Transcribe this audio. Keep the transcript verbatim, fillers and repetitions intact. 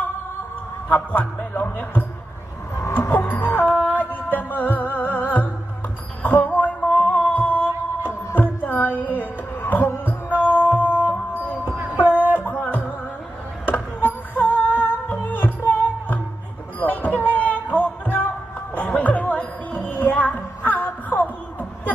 ถามขวัญแม่ร้องเนี้ย ผมได้แต่เมื่อ คอยมอง ใจ ของน้อง แปรผัน น้ำค้างรีบเร่ง ไม่แกล้งหกร้อง กลัวเสียอาคมจะ